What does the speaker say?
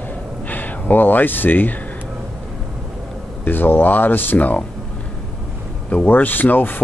All I see is a lot of snow. The worst snowfall.